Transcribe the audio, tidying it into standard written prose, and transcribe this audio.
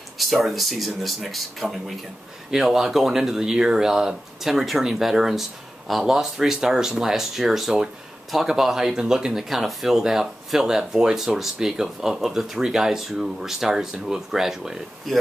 start of the season this next coming weekend. You know, going into the year, 10 returning veterans, lost 3 starters from last year, so talk about how you've been looking to kind of fill that void, so to speak, of the 3 guys who were starters and who have graduated.